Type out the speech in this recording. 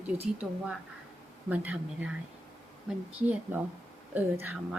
อยู่ที่ตรงว่า มันทำไม่ได้ มันเครียดเนาะ ถามว่า